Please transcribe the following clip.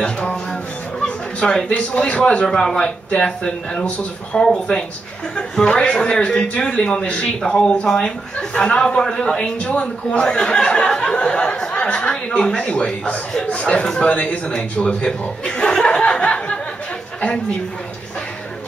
Oh man. Sorry, all these words are about like death and all sorts of horrible things. But Rachel here has been doodling on this sheet the whole time, and now I've got a little angel in the corner. That's really nice. In many ways, Stephen Burnett is an angel of hip-hop. Anyway.